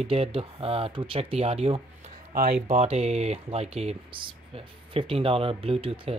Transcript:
Did to check the audio, I bought a $15 Bluetooth